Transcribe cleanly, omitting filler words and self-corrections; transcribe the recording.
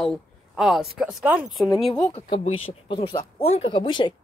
А скажут все на него, как обычно, потому что он, как обычно,